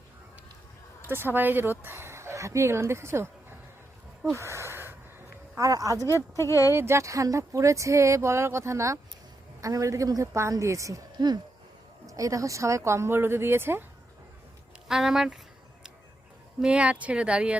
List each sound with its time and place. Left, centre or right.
1.0 s a woman's voice: right
4.4 s gasp: right
5.5 s a woman's voice: right
6.4 s speech: left
6.7 s a woman's voice: right
12.0 s a woman's voice: right
14.8 s speech: centre
16.6 s speech: centre